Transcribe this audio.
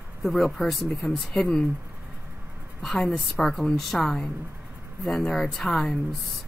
The real person becomes hidden behind the sparkle and shine. Then there are times.